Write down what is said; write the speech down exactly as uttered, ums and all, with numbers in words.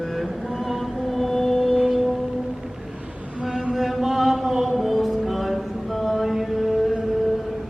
Мамо, мене, мамо, москаль знає.